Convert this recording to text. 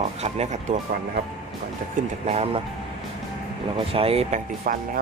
ขัดเนื้อขัดตัวก่อนนะครับ ก่อนจะขึ้นจากน้ำเนาะ เราก็ใช้แปรงสีฟันนะครับ